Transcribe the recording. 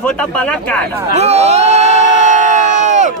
Vou tapar na cara.